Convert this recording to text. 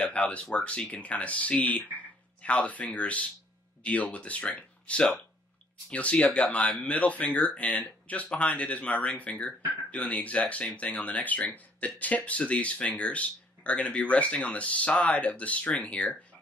Of how this works so you can kind of see how the fingers deal with the string. So you'll see I've got my middle finger, and just behind it is my ring finger doing the exact same thing on the next string. The tips of these fingers are going to be resting on the side of the string here.